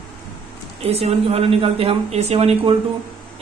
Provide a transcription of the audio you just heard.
A7 की value निकालते हैं हम। A7 equal to.